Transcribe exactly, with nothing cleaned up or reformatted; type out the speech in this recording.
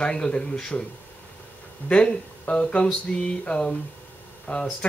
Triangle that will show you. Then uh, comes the um, uh, structure.